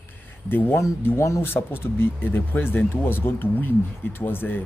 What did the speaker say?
The one who's supposed to be the president who was going to win, it was